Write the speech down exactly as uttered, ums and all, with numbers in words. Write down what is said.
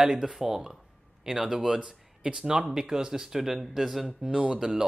The former. In other words, it's not because the student doesn't know the law.